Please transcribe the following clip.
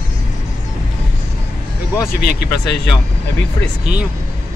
Eu gosto de vir aqui para essa região, é bem fresquinho.